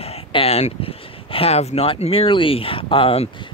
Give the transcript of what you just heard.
and have not merely